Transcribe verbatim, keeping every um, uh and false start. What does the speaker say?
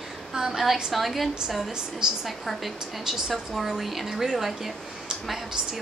Um, I like smelling good, so this is just like perfect, and it's just so florally, and I really like it. I might have to steal